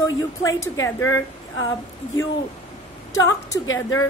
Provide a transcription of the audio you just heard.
You play together, you talk together.